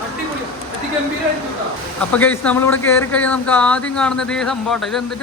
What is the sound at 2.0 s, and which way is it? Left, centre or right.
Speech, centre.